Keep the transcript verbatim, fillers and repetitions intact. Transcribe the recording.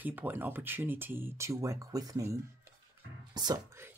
People an opportunity to work with me. So.